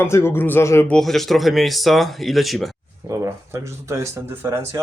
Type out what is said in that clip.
Mam tego gruza, żeby było chociaż trochę miejsca i lecimy. Dobra, także tutaj jest ten dyferencjał.